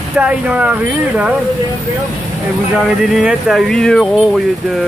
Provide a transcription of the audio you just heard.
Taille dans la rue, là. Et vous avez des lunettes à 8 € au lieu de.